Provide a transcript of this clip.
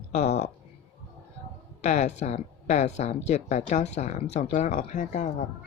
ออก 83 837 893 สองตัวล่างออก59ครับ